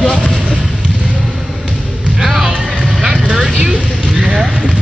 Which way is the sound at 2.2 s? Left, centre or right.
Centre.